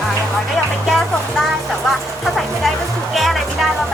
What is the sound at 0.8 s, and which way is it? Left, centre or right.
Music, centre.